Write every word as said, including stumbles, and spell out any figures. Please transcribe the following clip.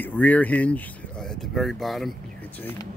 Rear hinge uh, at the very bottom, you can see.